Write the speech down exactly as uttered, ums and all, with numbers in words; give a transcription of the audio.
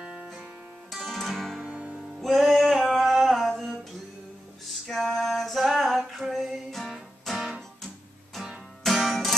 Where are the blue skies I crave?